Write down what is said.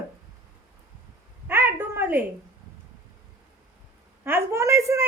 हा डुमाले, आज बोलायचं नाही.